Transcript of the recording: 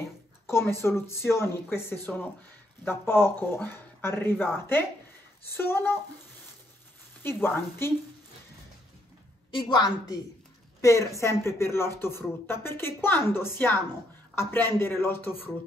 Come soluzioni, queste sono da poco arrivate, sono i guanti. I guanti sempre per l'ortofrutta, perché quando siamo a prendere l'ortofrutta